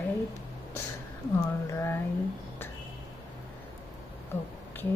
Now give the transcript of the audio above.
All right, okay.